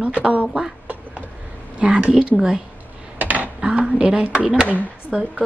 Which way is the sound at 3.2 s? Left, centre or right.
Right.